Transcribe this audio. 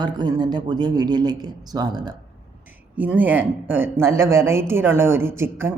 എല്ലാവർക്കും ഇന്നെന്റെ പുതിയ വീഡിയോയിലേക്ക് സ്വാഗതം. ഇന്ന് ഞാൻ നല്ല വെറൈറ്റിയിലുള്ള ഒരു ചിക്കൻ